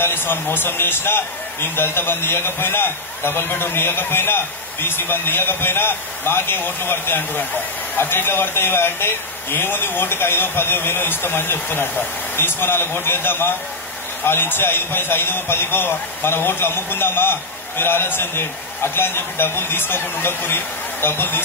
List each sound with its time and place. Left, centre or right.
0.0 s a man's voice: left